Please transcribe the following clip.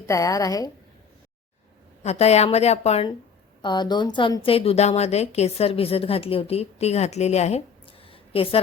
तयार आहे. आता यामध्ये आपण 2 चमचे दुधामध्ये केसर भिजत घातली होती, ती घातलेली आहे. केसर.